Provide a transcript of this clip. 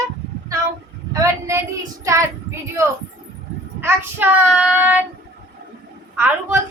নাও এবার ready, start video, action. আরও বল।